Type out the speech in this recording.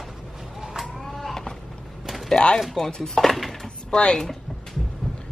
That I am going to spray.